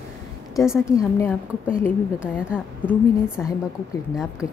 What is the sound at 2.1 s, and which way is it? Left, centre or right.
Speech, centre.